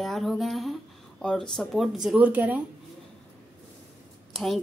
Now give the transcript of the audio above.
तैयार हो गए हैं और सपोर्ट ज़रूर करें। Thank.